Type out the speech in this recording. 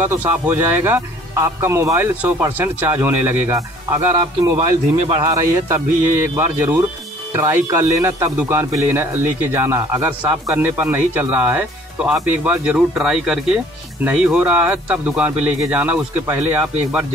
तो साफ हो जाएगा, आपका मोबाइल 100% चार्ज होने लगेगा। अगर आपकी मोबाइल धीमे बढ़ा रही है तब भी ये एक बार ज़रूर ट्राई कर लेना, तब दुकान पे लेके जाना। अगर साफ करने पर नहीं चल रहा है तो आप एक बार ज़रूर ट्राई करके, नहीं हो रहा है तब दुकान पे लेके जाना, उसके पहले आप एक बार।